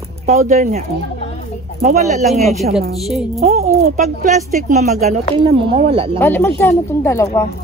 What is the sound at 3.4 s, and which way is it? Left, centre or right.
Speech, right.